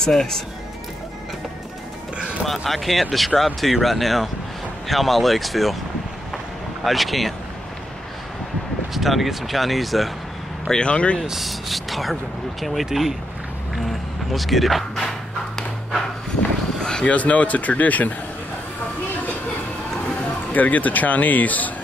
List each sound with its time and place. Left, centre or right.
0.0 s speech: centre
2.4 s speech: centre
6.3 s vehicle: centre
8.9 s speech: centre
10.7 s speech: left
11.2 s speech: centre
14.3 s speech: centre
17.0 s speech: left
20.5 s speech: left